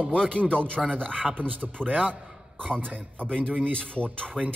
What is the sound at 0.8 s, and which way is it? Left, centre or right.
Speech, right.